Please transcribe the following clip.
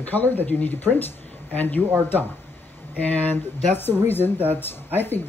Color that you need to print, and you are done. And that's the reason that I think